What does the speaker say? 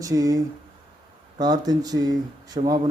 ప్రార్థించి క్షమాపణ.